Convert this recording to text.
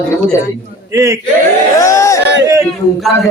ঠিক। কিন্তু।